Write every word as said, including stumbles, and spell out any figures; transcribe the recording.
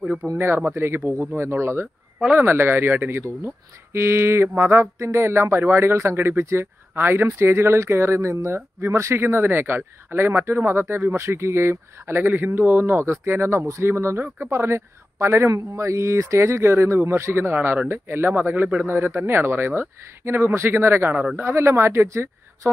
ഒരു പുണ്യകർമ്മത്തിലേക്ക് പോകുന്നു എന്നുള്ളത് വളരെ നല്ല കാര്യമായിട്ട് എനിക്ക് തോന്നുന്നു. ഈ മതത്തിന്റെ എല്ലാം പരിപാടികൾ സംഘടിപ്പിച്ച് ആയിരം സ്റ്റേജുകളിൽ കയറി നിന്ന് വിമർശിക്കുന്നതിനേക്കാൾ, അല്ലെങ്കിൽ മറ്റൊരു മതത്തെ വിമർശിക്കുകയും അല്ലെങ്കിൽ ഹിന്ദുവെന്നോ ക്രിസ്ത്യാനിയെന്നോ മുസ്ലിമെന്നോ ഒക്കെ പറഞ്ഞ് പലരും ഈ സ്റ്റേജിൽ കയറി നിന്ന് വിമർശിക്കുന്ന കാണാറുണ്ട്. എല്ലാ മതങ്ങളിൽ പെടുന്നവരെ തന്നെയാണ് പറയുന്നത്, ഇങ്ങനെ വിമർശിക്കുന്നവരെ കാണാറുണ്ട്. അതെല്ലാം മാറ്റിവെച്ച്.